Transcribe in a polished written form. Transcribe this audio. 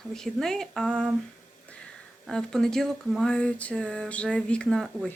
Вихідний, а в понеділок мають вже вікна, ой,